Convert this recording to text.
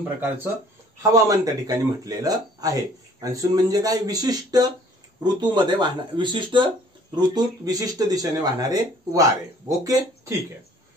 प्रकारचं हवामान त्या ठिकाणी म्हटलेलं आहे. मान्सून म्हणजे काय? विशिष्ट ऋतूमध्ये वाहणार, विशिष्ट ऋतूत विशिष्ट दिशेने वाहणारे वारे. ओके, ठीक आहे.